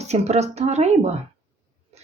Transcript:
Зовсім проста риба.